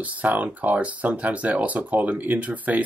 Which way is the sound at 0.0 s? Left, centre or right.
Right.